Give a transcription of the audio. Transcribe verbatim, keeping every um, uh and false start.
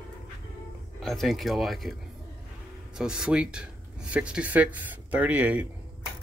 I think you'll like it. So Suite sixty-six thirty-eight.